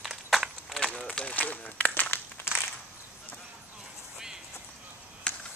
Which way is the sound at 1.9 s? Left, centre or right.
Left.